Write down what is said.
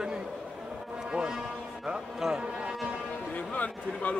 Ouais. Ah. Fulani.